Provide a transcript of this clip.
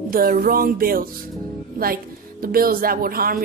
The wrong bills, like the bills that would harm.